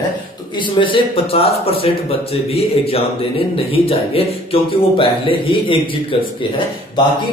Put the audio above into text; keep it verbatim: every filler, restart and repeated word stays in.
तो इसमें से पचास परसेंट बच्चे भी एग्जाम देने नहीं जाएंगे क्योंकि वो पहले ही एग्जिट कर चुके हैं। बाकी।